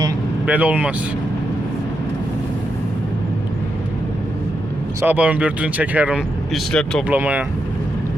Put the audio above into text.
Belli olmaz. Sabahın bir çekerim işler toplamaya.